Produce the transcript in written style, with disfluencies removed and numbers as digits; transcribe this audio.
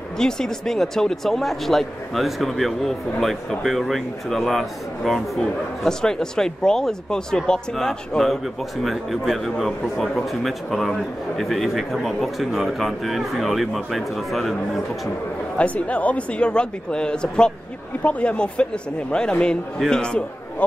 Do you see this being a toe-to-toe match? Like, No, this is going to be a war from like the bell ring to the last round four. A straight brawl as opposed to a boxing match? No, it'll be a boxing match. It'll be a proper boxing match. But if it come out boxing, I can't do anything. I'll leave my plane to the side and box him. I see. Now, obviously, you're a rugby player. As a prop, you probably have more fitness than him, right? I mean, yeah, he used to